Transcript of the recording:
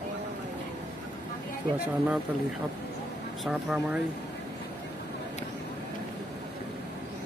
Suasana terlihat sangat ramai.